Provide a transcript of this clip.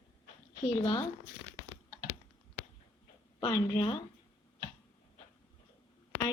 हिरवा, पांढरा.